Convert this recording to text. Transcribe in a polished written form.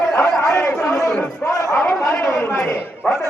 மாடு.